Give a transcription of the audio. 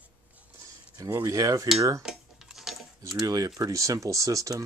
And what we have here is really a pretty simple system.